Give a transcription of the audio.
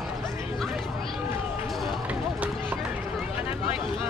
And I'm like,